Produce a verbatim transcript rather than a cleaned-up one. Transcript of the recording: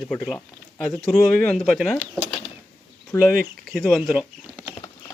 போட்டுக்கலாம். அது துருவவே வந்து பார்த்தீங்கன்னா ஃபுல்லாகவே இது வந்துடும்.